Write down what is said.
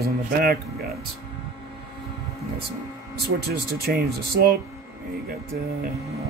On the back, we got some switches to change the slope. You got the